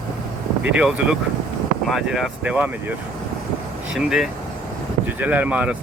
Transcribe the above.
Bir yolculuk macerası devam ediyor. Şimdi Cüceler Mağarası.